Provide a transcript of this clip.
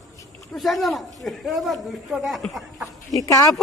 ତୁ ସିଆଡ଼େ ଯାନା, ଏ ବା ଦୁଷ୍ଟଟା। ଇଏ କାହା?